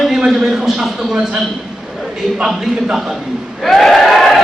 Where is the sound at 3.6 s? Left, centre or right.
Centre.